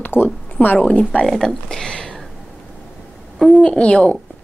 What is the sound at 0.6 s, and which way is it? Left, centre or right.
Speech, left.